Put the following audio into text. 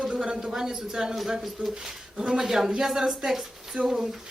Гарантування соціального захисту громадян. Я зараз текст цього.